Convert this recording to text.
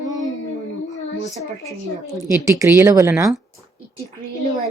మిమ్మును మోసపరచనీయకుడి. ఇట్టి క్రియల వలన ఇట్టి క్రియల.